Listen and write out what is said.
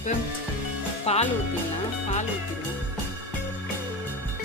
இப்போ பால் ஊற்றிடலாம். பால் ஊற்றிடுவோம்.